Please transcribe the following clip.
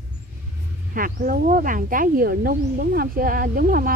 Hạt lúa bằng trái dừa nung đúng không đúng không?